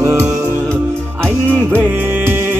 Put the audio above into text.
Anh về.